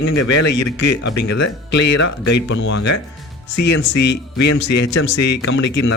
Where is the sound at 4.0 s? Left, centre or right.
Left.